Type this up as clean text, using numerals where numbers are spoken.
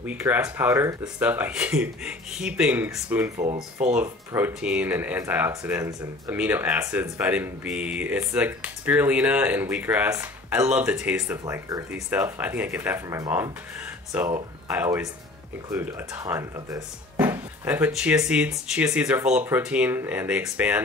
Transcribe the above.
Wheatgrass powder, the stuff I keep heaping spoonfuls full of protein and antioxidants and amino acids, vitamin B. It's like spirulina and wheatgrass. I love the taste of like earthy stuff. I think I get that from my mom. So I always include a ton of this. I put chia seeds. Chia seeds are full of protein and they expand.